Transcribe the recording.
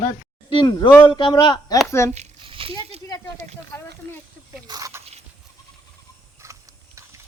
Roll camera action. ঠিক আছে ঠিক আছে, ওটা একটা ভালোবাসা আমি অ্যাকসেপ্ট করবো।